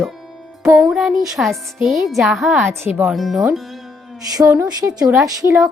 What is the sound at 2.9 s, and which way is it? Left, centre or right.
Speech, centre.